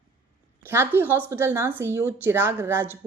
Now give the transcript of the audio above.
ખ્યાતિ હોસ્પિટલના સીઈઓ ચિરાગ રાજપૂત.